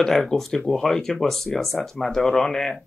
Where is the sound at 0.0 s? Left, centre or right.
Centre.